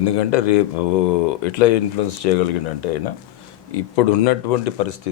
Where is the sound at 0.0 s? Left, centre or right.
Left.